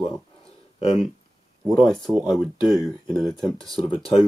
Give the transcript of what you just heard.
Well. What I thought I would do in an attempt to sort of atone